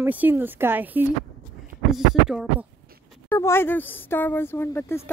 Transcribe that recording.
We've seen this guy. He is just adorable. I don't know why there's Star Wars one, but this